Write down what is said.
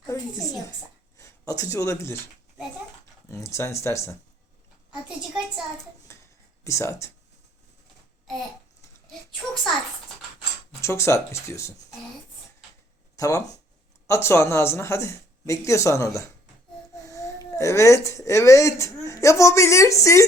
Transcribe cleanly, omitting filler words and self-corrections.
Atıcı yoksa. Atıcı olabilir. Neden? Sen istersen. Atıcı kaç saat? Bir saat. Çok saat. Çok saat mi istiyorsun? Evet. Tamam. At soğanı ağzına hadi. Bekliyor soğan orada. Evet, evet. Yapabilirsin.